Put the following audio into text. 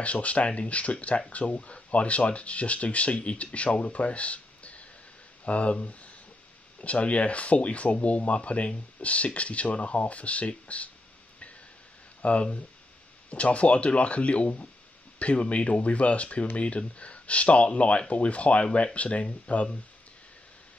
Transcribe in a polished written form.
Or standing strict axle. I decided to just do seated shoulder press. So yeah, 40 for a warm up and then 62 and a half for six. So I thought I'd do like a little pyramid or reverse pyramid and start light but with higher reps, and then